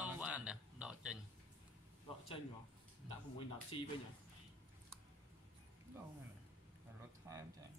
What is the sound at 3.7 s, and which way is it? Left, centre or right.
Speech, centre.